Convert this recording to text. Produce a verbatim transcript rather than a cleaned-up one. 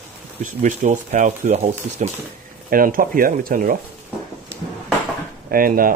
Which restores power to the whole system. And on top here, let me turn it off. And uh,